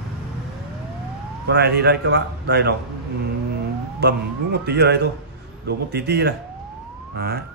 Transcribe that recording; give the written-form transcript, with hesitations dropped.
Con này thì đây các bạn, đây nó bầm đúng một tí ở đây thôi, đổ một tí ti này. Đấy.